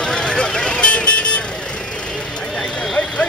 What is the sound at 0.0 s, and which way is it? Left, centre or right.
Vehicle, centre.